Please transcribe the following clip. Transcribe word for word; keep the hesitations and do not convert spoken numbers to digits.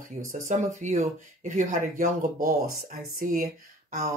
You. So some of you, if you had a younger boss, I see. Um,